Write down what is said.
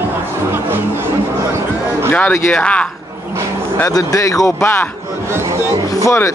Gotta get high as the day go by. For the